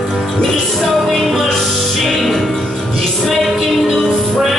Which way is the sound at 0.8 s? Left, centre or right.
Centre.